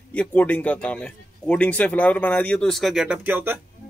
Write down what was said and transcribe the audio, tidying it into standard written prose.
ये कोडिंग का काम है। कोडिंग से फ्लावर बना दिए तो इसका गेटअप क्या होता है?